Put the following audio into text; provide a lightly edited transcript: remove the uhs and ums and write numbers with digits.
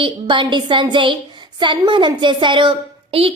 బండి సంజయ్ సన్మానం చేశారు. ఈ